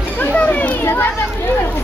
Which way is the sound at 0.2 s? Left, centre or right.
Left.